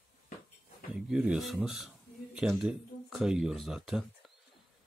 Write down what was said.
Görüyorsunuz. Kendi kayıyor zaten.